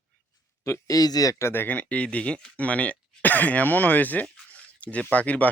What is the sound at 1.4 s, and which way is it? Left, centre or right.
Speech, left.